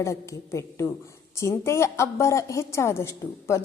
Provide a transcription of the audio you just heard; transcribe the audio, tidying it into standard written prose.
ಒತ್ತಡಕ್ಕೆ ಪೆಟ್ಟು. ಚಿಂತೆಯ ಅಬ್ಬರ ಹೆಚ್ಚಾದಷ್ಟು.